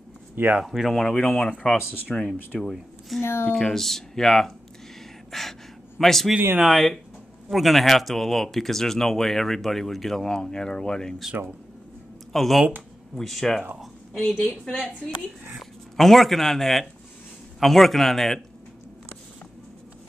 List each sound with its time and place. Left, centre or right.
0.7 s speech: centre
0.9 s speech: centre
1.2 s speech: left
3.2 s speech: left
3.5 s speech: centre
5.3 s gasp: centre
6.6 s speech: centre
12.3 s speech: centre
16.0 s speech: centre